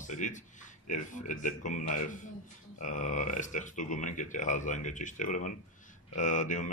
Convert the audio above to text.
Մասերից, եւ այդ դեպքում նաեւ այստեղ ստուգում ենք, եթե ահազանգը ճիշտ է, ուրեմն դիմում։